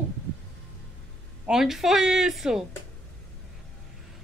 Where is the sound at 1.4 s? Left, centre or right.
Centre.